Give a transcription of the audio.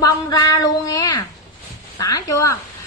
Bông ra luôn nghe. Đã chưa?